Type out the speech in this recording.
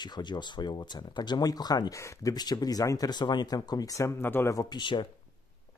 Chodzi o swoją ocenę. Także moi kochani, gdybyście byli zainteresowani tym komiksem, na dole w opisie.